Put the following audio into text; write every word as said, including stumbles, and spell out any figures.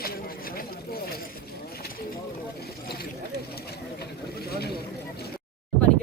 పనికి.